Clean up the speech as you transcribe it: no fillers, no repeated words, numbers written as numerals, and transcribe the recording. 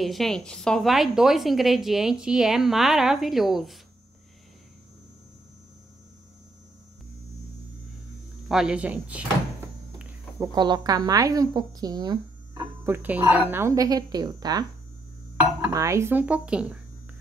Gente, só vai dois ingredientes e é maravilhoso. Olha, gente, vou colocar mais um pouquinho, porque ainda não derreteu, tá? Mais um pouquinho.